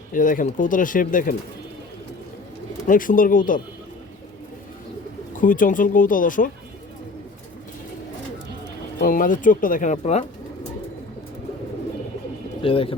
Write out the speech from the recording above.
এই দেখেন কবুতরের শেপ দেখেন, অনেক সুন্দর কবুতর, খুবই চঞ্চল কবুতর দর্শক। এবং মাঝের চোখটা দেখেন আপনারা, এই দেখেন।